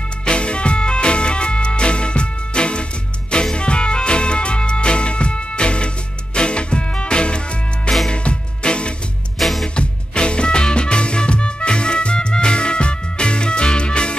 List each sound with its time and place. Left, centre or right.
0.2 s music: left
9.4 s music: centre
9.8 s music: left